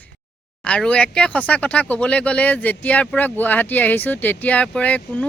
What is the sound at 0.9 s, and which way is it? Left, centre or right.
Speech, centre.